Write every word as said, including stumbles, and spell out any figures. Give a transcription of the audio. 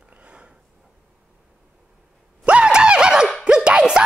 We're gonna have a good game.